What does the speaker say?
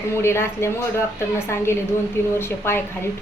मोडीला असल्यामुळं डॉक्टरनं सांगेले 2-3 वर्ष पाय खाली.